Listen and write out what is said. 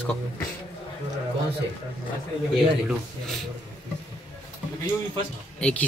कौन से? ये ब्लू। एक ही।